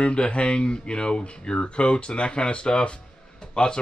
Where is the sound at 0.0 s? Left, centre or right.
Left.